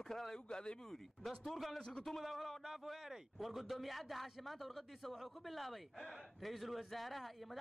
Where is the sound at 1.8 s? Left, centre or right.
Left.